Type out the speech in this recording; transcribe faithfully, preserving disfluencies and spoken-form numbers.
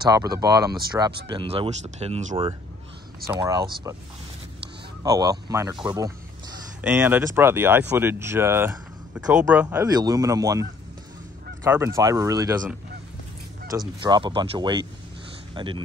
Top or the bottom, the strap spins. I wish the pins were somewhere else, but oh well, minor quibble. And I just brought the iFootage, uh, the Cobra. I have the aluminum one. The carbon fiber really doesn't doesn't drop a bunch of weight. I didn't.